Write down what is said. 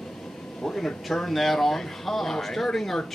We're going to turn that on high. We're starting our